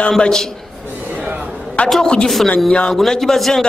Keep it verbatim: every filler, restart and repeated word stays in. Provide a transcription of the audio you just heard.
Ki ate okugifuna nyangu nagibaze nga.